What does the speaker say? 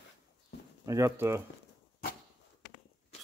I got the